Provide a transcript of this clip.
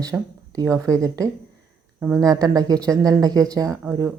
ശേഷം തീ ഓഫ് ചെയ്തിട്ട് നമ്മൾ നേരത്തെ ഉണ്ടാക്കി വെച്ച, ഇന്നലെ ഉണ്ടാക്കി വെച്ച ഒരു